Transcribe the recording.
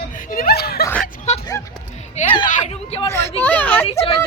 এ রাইরুম কি আবার ওই দিক দিয়ে বেরিয়েছে?